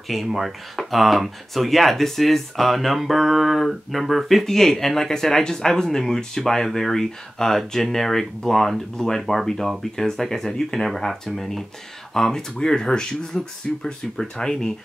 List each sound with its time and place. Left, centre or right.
0.1 s speech: centre
4.5 s speech: centre